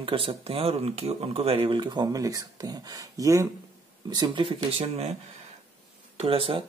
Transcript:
कर सकते हैं और उनको वेरिएबल के फॉर्म में लिख सकते हैं। ये सिंप्लीफिकेशन में थोड़ा सा।